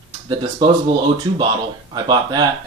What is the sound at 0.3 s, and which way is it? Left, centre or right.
Speech, centre.